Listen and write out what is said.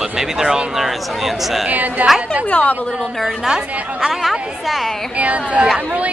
But maybe they're all nerds on the inside. And I think we all have a little nerd in us, and I have to say, and I'm really